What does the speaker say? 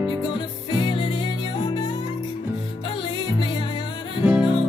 You're gonna feel it in your back. Believe me, I oughta know.